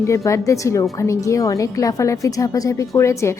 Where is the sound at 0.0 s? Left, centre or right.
Left.